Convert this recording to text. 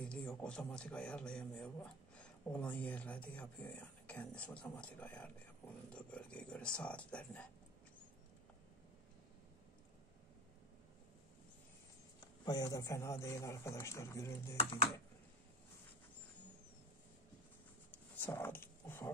Yok, otomatik ayarlayamıyor bu. Olan yerlerde yapıyor yani. Kendisi otomatik ayarlıyor bulunduğu bölgeye göre saatlerine. Bayağı da fena değil arkadaşlar, görüldüğü gibi. Saat ufak.